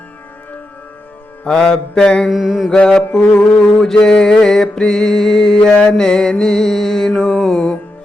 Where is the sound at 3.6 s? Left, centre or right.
Centre.